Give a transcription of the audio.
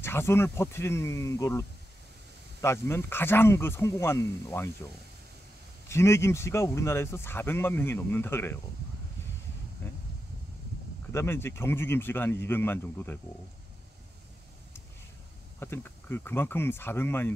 자손을 퍼뜨린 걸로 따지면 가장 그 성공한 왕이죠. 김해 김씨가 우리나라에서 400만 명이 넘는다 그래요. 네? 그 다음에 이제 경주 김씨가 한 200만 정도 되고, 하여튼 그만큼 400만이.